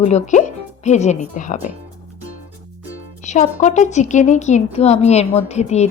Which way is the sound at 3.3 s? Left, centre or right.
Left.